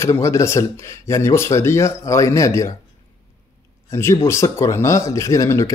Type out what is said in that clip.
نخدموا هذا العسل، يعني الوصفة دي راهي نادرة. نجيبوا السكر هنا اللي خدينا منه.